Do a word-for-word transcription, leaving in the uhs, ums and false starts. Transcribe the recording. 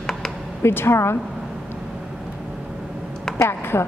Return back.